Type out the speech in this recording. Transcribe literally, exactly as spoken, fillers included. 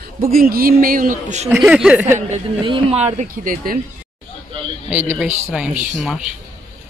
Bugün giyinmeyi unutmuşum. Ne giysem dedim. Neyim vardı ki dedim. elli beş liraymış şunlar.